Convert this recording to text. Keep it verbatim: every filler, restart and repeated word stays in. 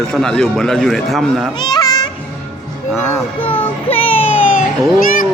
ลักษณะอยู่เหมือนเราอยู่ในถ้ำนะครับ อ่า โอ้